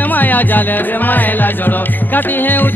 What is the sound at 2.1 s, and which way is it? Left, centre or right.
Speech, left.